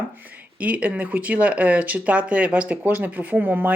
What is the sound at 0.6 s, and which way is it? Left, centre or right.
Speech, centre.